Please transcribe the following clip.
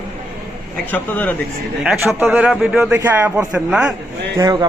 এক সপ্তাহ ধরে দেখছি। এক সপ্তাহ ধরে ভিডিও দেখে আয়া পড়ছেন না? যাই হোক।